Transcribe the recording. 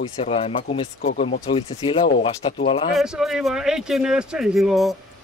Hoi zer da, emakumezko motza biltzen ziela, o gastatu ala? Ez hori ba, eitzen ez zen izango.